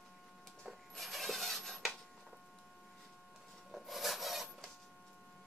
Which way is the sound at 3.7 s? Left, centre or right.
Centre.